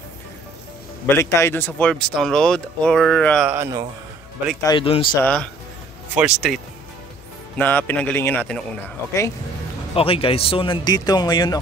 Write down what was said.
Balik tayo dun sa Forbestown Road or balik tayo dun sa 4th Street na pinanggalingan natin nung una. Okay? Okay guys, so nandito ngayon.